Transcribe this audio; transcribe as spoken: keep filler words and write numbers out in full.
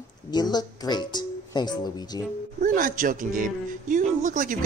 You look great. Thanks, Luigi. We're not joking, Gabe. You look like you've